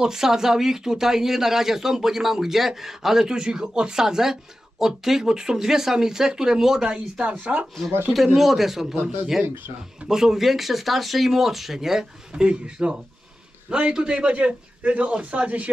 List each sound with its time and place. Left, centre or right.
0.0 s speech: centre
7.2 s speech: right
8.4 s speech: centre
10.0 s speech: centre
12.4 s a man's voice: right